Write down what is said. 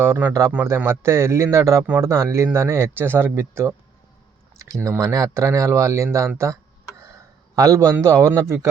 ಅವ್ರನ್ನ ಡ್ರಾಪ್ ಮಾಡಿದೆ. ಮತ್ತೆ ಎಲ್ಲಿಂದ ಡ್ರಾಪ್ ಮಾಡಿದ್ನೋ ಅಲ್ಲಿಂದನೇ HSRಗೆ ಬಿತ್ತು. ಇನ್ನು ಮನೆ ಹತ್ರನೇ ಅಲ್ವಾ ಅಲ್ಲಿಂದ ಅಂತ ಅಲ್ಲಿ ಬಂದು ಅವ್ರನ್ನ ಪಿಕಪ್.